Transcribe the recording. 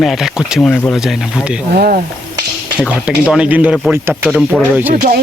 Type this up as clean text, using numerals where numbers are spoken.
Attack করছে মনে হয়, বলা যায় না ভূতে। এই ঘরটা কিন্তু অনেকদিন ধরে পরিত্যক্ত এরকম পড়ে রয়েছে।